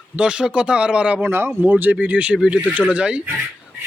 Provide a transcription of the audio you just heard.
দর্শক, কথা আর বাড়াবো না, মূল যে ভিডিও সেই ভিডিওতে চলে যাই।